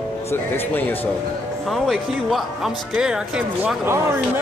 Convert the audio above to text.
So explain yourself. Huh? Wait, can you walk? I'm scared. I can't be walking. I don't remember.